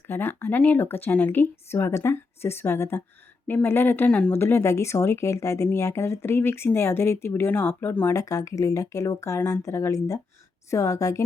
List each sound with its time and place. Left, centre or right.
0.1 s speech: left
8.1 s speech: left